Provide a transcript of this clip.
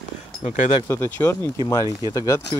Но когда кто-то черненький, маленький, это гадкий.